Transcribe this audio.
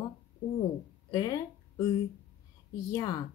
У, Э, И. Я.